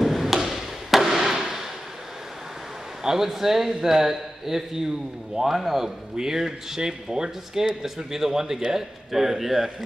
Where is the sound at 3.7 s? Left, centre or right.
Centre.